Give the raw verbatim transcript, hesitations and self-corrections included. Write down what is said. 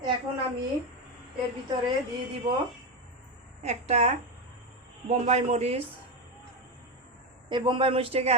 এখন আমি এর ভিতরে দিয়ে দিব একটা বোম্বাই মরিচ। এই বোম্বাই মরিচটাকে।